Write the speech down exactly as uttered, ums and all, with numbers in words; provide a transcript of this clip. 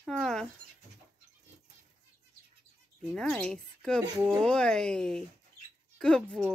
Huh? Be nice. Good boy. Good boy.